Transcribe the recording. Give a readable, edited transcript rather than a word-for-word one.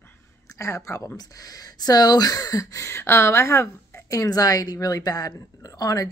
I have problems. So I have anxiety really bad on a